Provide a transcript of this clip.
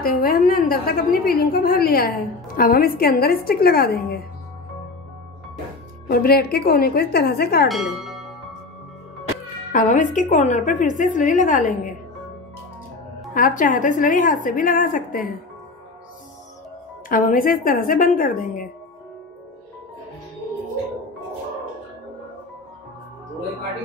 हुए हमने अंदर तक अपनी फीलिंग को भर लिया है। अब हम इसके अंदर स्टिक लगा देंगे और ब्रेड के कोने को इस तरह से काट लें। अब हम इसके कॉर्नर पर फिर से स्लरी लगा लेंगे। आप चाहे तो स्लरी हाथ से भी लगा सकते हैं। अब हम इसे इस तरह से बंद कर देंगे।